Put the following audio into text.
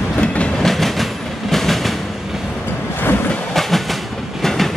(no speech)